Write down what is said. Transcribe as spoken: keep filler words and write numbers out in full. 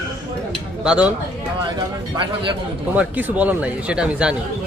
বাদন, তোমার কিছু বলার নাই, সেটা আমি জানি।